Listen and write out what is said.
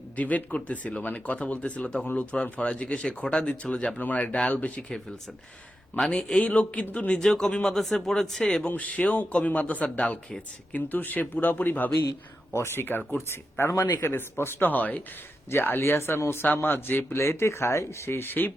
Debate করতেছিল, মানে কথা বলতেছিল, তখন লুৎফর রহমান ফরাজিকে সে খোঁটা দিচ্ছিল যে আপনি মানে ডাল বেশি খেয়ে ফেলছেন। মানে এই লোক কিন্তু নিজেও কওমি মাদ্রাসায় পড়েছে এবং সেও কওমি মাদ্রাসার ডাল খেয়েছে, কিন্তু সে পুরোপুরি ভাবেই অস্বীকার করছে। তার মানে এখানে স্পষ্ট হয় যে আলী হাসান ওসামা যে প্লেটে খায় সেই